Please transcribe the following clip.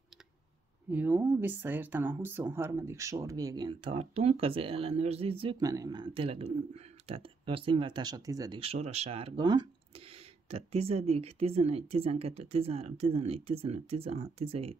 Jó, visszaértem, a 23. sor végén tartunk, azért ellenőrizzük, mert én már tényleg, tehát a színváltás a 10. sor, a sárga, tehát 10., 11, 12, 13, 14, 15, 16, 17,